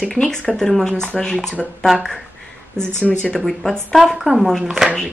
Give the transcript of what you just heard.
Technics, который можно сложить вот так, затянуть, это будет подставка, можно сложить.